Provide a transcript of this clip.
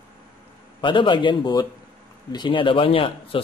Pada bagian boot, di sini ada banyak.